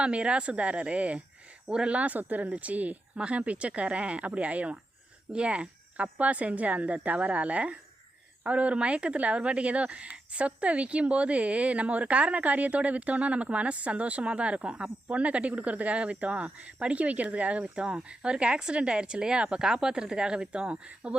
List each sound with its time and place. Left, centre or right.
0.0 s speech: right
1.6 s speech: centre
1.9 s speech: right